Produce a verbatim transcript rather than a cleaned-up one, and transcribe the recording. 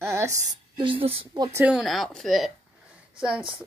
Uh, there's the Splatoon outfit. Since